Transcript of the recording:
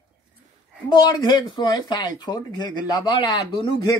बड़ घेघ सोए साय, छोट घेघ लबड़ा, दुनू घेघ।